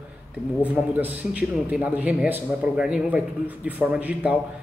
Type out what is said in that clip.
Houve uma mudança de sentido, não tem nada de remessa, não vai para lugar nenhum, vai tudo de forma digital.